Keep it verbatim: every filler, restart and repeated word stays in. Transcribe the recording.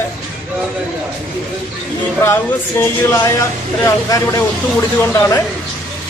ഈ പ്രാവ് സ്നേഹികളായ ഇത്ര ആൾക്കാരിവിടെ ഒത്തുകൂടിയത് കൊണ്ടാണ്.